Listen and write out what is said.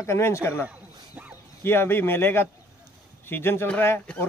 Convince करना कि अभी मेले का सीजन चल रहा है और।